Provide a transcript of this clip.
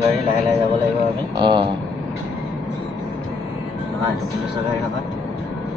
গাড়ী, লাহে লাহে যাব লাগিব আমি। অঁ। নহয়, এইটো পুলিচৰ গাড়ী নহয়।